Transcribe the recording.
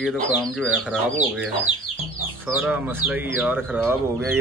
ये तो काम जो है ख़राब हो गया, सारा मसला ही यार ख़राब हो गया।